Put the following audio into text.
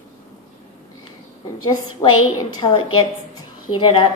And just wait until it gets heated up.